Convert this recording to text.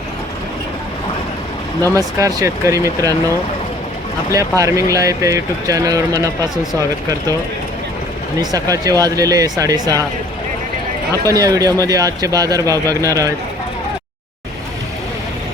नमस्कार शेतकरी मित्रांनो, आपल्या फार्मिंग लाईफ या यूट्यूब चॅनलवर मनापासून स्वागत करतो आणि सकाळचे वाजलेले आहे 6:30. आपण या व्हिडिओमध्ये आजचे बाजारभाव बघणार आहोत.